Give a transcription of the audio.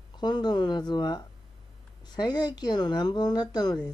今度の謎は最大級の難問だったのです。